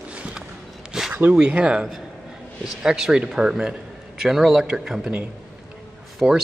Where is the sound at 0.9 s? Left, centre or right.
Centre.